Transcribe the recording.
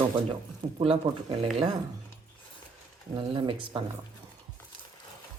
கொஞ்சம் உப்புலாம் போட்டிருக்கேன் இல்லைங்களா, நல்லா மிக்ஸ் பண்ணணும்.